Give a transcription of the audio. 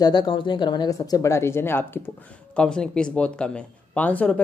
ज़्यादा काउंसलिंग करवाने का सबसे बड़ा रीज़न है आपकी काउंसलिंग फीस बहुत कम है। 500 रुपये।